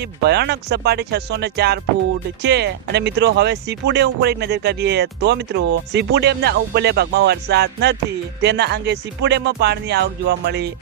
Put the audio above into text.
ભયાનક સપાટી 604 ફૂટ છે. અને મિત્રો, હવે સીપુ ડેમ ઉપર એક નજર કરીએ તો મિત્રો, સીપુ ડેમના ઉપરલા ભાગમાં વરસાદ નથી. તેના અંગે સીપુ ડેમમાં પાણીની આવક જોવા મળી.